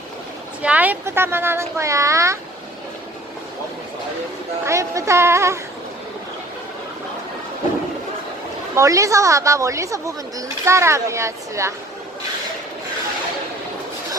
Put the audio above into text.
지아 예쁘다만 하는 거야. 아, 예쁘다. 멀리서 봐봐. 멀리서 보면 눈사람이야, 지아.